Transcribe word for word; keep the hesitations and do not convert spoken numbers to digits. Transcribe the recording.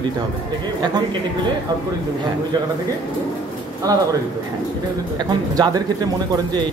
দিতে হবে। এখন কেটে ফেলে আউট করে দিতে হবে, হ্যাঁ। ওই জায়গাটা থেকে আলাদা করে দিতে হবে। এখন যাদের ক্ষেত্রে মনে করেন যে।